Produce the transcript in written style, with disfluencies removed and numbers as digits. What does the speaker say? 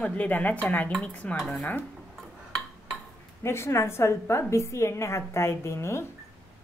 ಮೊದಲು ಇದನ್ನು ಚೆನ್ನಾಗಿ ಮಿಕ್ಸ್ ಮಾಡೋಣ. ನೆಕ್ಸ್ಟ್ ನಾನು ಸ್ವಲ್ಪ ಬಿಸಿ ಎಣ್ಣೆ ಹಾಕ್ತಾ ಇದ್ದೀನಿ.